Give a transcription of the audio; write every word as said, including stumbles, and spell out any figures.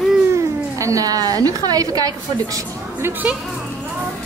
En uh, nu gaan we even kijken voor Luxie. Luxie?